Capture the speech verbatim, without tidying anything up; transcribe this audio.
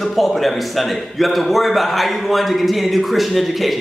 The pulpit every Sunday. You have to worry about how you're going to continue to do Christian education.